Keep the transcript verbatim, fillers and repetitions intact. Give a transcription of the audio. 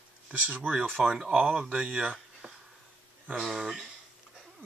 This is where you'll find all of the uh, uh,